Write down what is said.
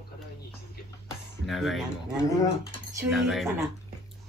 長芋。醤油いるかな。